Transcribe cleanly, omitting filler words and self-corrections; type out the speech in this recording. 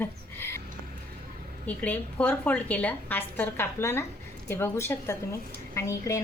इकडे four fold केलं, अस्तर कापलं ना, ते बघू शकता तुम्ही. आणि इकडे.